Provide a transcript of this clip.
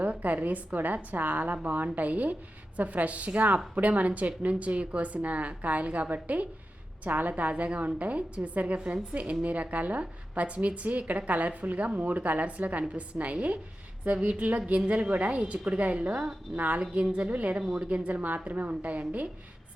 Curries కూడా చాలా బాగుంటాయి. సో ఫ్రెష్గా అప్పుడే మనం చెట్టు నుంచి కోసిన కాయలు కాబట్టి చాలా తాజాగా ఉంటాయి. చూసారుగా ఫ్రెండ్స్, ఎన్ని రకాల పచ్చిమిర్చి ఇక్కడ కలర్ఫుల్గా 3 కలర్స్లో కనిపిస్తున్నాయి. సో వీటిల్లో గింజలు కూడా ఈ చిక్కుడుకాయల్లో 4 గింజలు లేదా 3 గింజలు మాత్రమే ఉంటాయండి.